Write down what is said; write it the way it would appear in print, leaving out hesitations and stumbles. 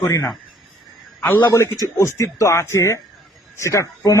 করি না। আল্লাহ বলে কিছু অস্তিত্ব আছে, সেটার প্রমাণ।